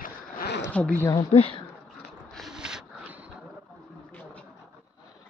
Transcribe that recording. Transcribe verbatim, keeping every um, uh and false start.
अभी यहाँ पे।